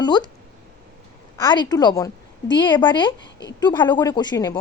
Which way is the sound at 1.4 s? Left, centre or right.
Centre.